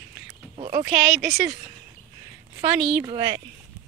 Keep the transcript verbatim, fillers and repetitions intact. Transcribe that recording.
Okay, this is funny, but.